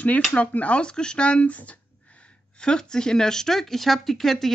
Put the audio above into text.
Schneeflocken ausgestanzt, 40 in der Stück. Ich habe die Kette